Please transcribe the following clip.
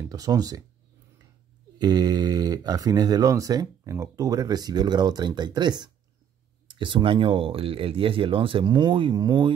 11. A fines del 11, en octubre, recibió el grado 33. Es un año, el 10 y el 11, muy, muy